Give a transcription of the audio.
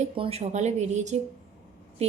কোন সকালে বেরিয়েছি।